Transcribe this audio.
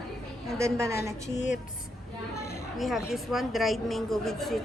And then banana chips. We have this one, dried mango with sweet.